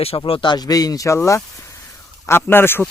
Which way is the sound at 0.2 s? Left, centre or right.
Left.